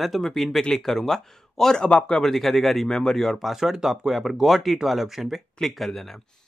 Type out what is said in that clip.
तो मैं पिन पे क्लिक करूंगा और अब आपको यहाँ पर दिखा देगा remember your password, तो आपको यहाँ पर गॉट it वाले ऑप्शन पे क्लिक कर देना है।